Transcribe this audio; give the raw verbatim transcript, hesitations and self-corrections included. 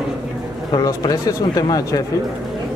Pero los precios es un tema de Sheffield.